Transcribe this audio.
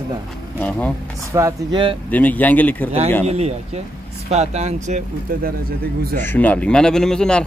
Aha. Sifatiga Demak, yangilik kiritilgan. Yangilik, aka. Sifati ancha o'ta darajada go'zal. Tushunarli. Mana bunimizni narxi.